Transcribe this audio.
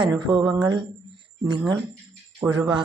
അനുഭവങ്ങൾ നിങ്ങൾ ഒഴിവാക്കുക.